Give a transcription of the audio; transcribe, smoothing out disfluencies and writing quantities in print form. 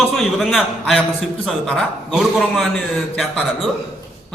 కోసం ఈ విధంగా ఆ యొక్క స్క్రిప్ట్ చదువుతారా? గౌడ కులమాన్ని చేస్తారా వాళ్ళు?